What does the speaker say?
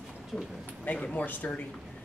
It's okay. Make it more sturdy.